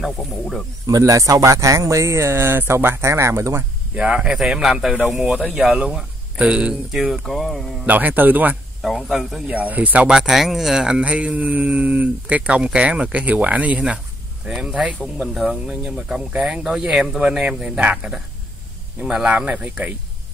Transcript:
Đâu có mủ được. Mình là sau 3 tháng mới, sau 3 tháng làm rồi đúng không anh? Dạ, thì em làm từ đầu mùa tới giờ luôn á. Từ chưa có đầu tháng 4 đúng không anh? Đầu tháng 4 tới giờ. Thì sau 3 tháng anh thấy cái công cán rồi cái hiệu quả nó như thế nào? Thì em thấy cũng bình thường, nhưng mà công cán đối với em, bên em thì đạt rồi đó. Nhưng mà làm cái này phải kỹ.